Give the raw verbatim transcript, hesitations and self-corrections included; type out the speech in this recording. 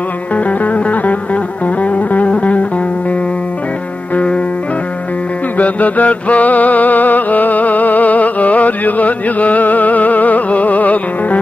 Bende dert var yığın yığın.